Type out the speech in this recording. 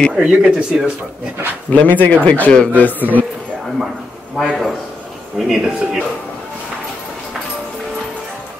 Here, you get to see this one. Let me take a picture of this. Okay, I'm Michael. Michael. We need to sit you.